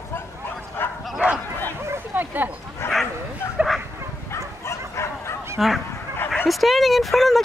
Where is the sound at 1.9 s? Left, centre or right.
Right.